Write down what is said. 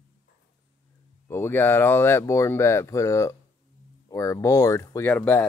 But we got all that board and bat put up, or a board. We got a bat.